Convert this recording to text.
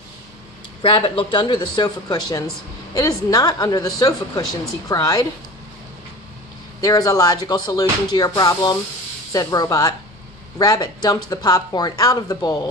Rabbit looked under the sofa cushions. "It is not under the sofa cushions," he cried. "There is a logical solution to your problem," said Robot. Rabbit dumped the popcorn out of the bowl.